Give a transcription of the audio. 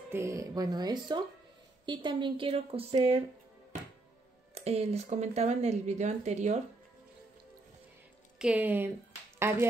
Bueno, eso. Y también quiero coser, les comentaba en el video anterior que había